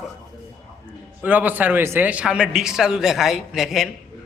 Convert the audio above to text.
ওই অবস্থা রয়েছে। সামনের ডিস্কটা যদি দেখাই, দেখেন।